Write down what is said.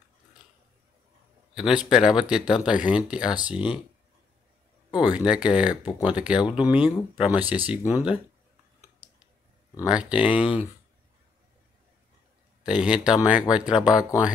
Eu não esperava ter tanta gente assim hoje, né? Que é por conta que é o domingo, para mais ser segunda. Mas tem gente amanhã que vai trabalhar com a